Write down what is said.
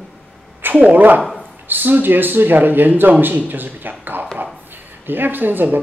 错乱、思觉失调的严重性就是比较高啊。The absence of